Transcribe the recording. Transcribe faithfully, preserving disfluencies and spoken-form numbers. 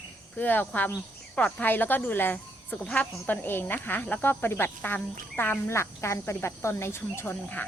เพื่อความปลอดภัยแล้วก็ดูแลสุขภาพของตนเองนะคะ แล้วก็ปฏิบัติตามตามหลักการปฏิบัติตนในชุมชนค่ะ